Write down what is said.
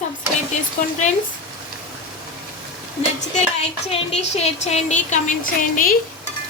Subscribe చేసుకోండి friends. నచ్చితే like చేయండి, షేర్ చేయండి, కమెంట్ చేయండి.